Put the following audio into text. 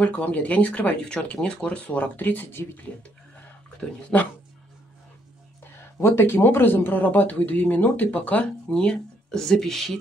Сколько вам лет? Я не скрываю, девчонки, мне скоро 40, 39 лет. Кто не знал. Вот таким образом прорабатываю 2 минуты, пока не запищит.